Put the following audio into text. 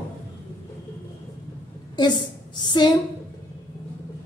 Is same.